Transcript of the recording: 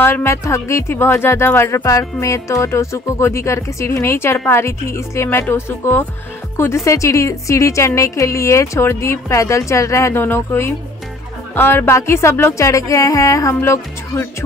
और मैं थक गई थी बहुत ज़्यादा वाटर पार्क में, तो टोसू को गोदी करके सीढ़ी नहीं चढ़ पा रही थी, इसलिए मैं टोसू को खुद से सीढ़ी चढ़ने के लिए छोड़ दी। पैदल चल रहे हैं दोनों को ही, और बाकी सब लोग चढ़ गए हैं, हम लोग।